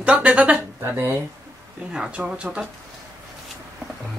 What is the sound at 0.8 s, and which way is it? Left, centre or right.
Speech, right.